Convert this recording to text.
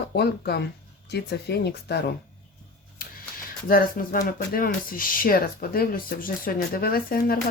Ольга, Птица Фенікс Таро. Зараз ми з вами подивимося, ще раз подивлюся, вже сьогодні дивилася.